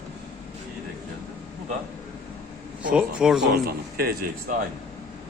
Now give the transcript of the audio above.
İyi denk geldi. Bu da Forza'nın. Forza'nın. TCX de aynı.